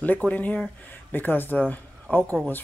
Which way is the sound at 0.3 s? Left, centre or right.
Left.